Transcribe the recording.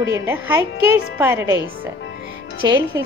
കൂടിയുണ്ട്, hikers paradise. Chail hill.